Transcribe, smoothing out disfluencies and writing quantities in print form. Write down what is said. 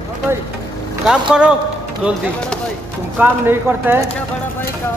काम करो जल्दी, तुम काम नहीं करते।